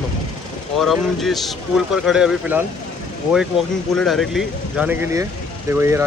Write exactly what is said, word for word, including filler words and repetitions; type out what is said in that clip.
और हम जिस पुल पर खड़े हैं अभी फ़िलहाल वो एक वॉकिंग पुल है डायरेक्टली जाने के लिए। देखो ये रहा।